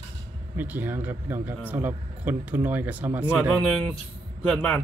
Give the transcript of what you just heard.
ไม่กี่หางครับพี่น้องครับสำหรับคนทุนน้อยก็สามารถ งวด ซื้อได้ บางหนึ่งเพื่อนบ้าน